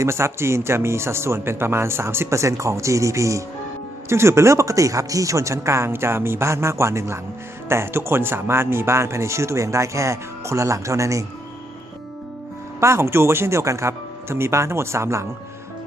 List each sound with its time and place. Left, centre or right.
0.0 s speech: right
12.8 s speech: right